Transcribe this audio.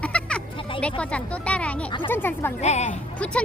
내 거잔 또 따랑해. 부천 찬스방이세요? 네. 부천.